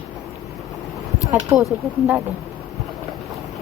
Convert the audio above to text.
అది పోసుకుంటుంది అది.